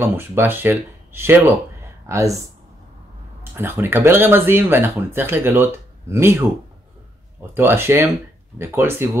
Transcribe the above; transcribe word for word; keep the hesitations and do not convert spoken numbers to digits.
המושבע של שרלוק. אז אנחנו נקבל רמזים ואנחנו נצטרך לגלות מיהו אותו השם, וכל סיבוב.